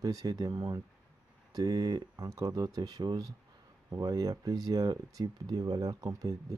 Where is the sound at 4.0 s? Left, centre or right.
Right.